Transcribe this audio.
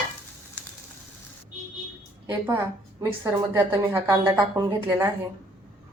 हे पहा, मिक्सरमध्ये आता मी हा कांदा टाकून घेतलेला आहे.